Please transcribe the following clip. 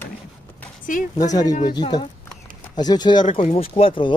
Sí. Una zarigüeyita. Hace 8 días recogimos 4,